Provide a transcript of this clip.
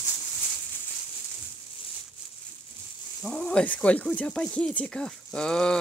Ой, сколько у тебя пакетиков.